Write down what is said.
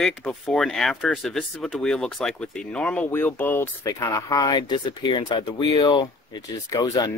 Before and after. So this is what the wheel looks like with the normal wheel bolts. They kind of hide, disappear inside the wheel. It just goes.